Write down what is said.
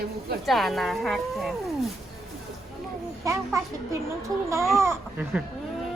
จ่านาฮักแท้ จ้างฟ้าสิเป็นจังซี่เนาะ